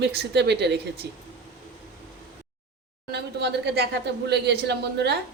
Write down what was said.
মিক্সিতে বেটে রেখেছি। আমি তোমাদেরকে দেখাতে ভুলে গিয়েছিলাম বন্ধুরা।